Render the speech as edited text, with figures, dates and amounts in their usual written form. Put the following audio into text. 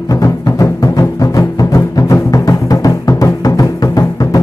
(no speech)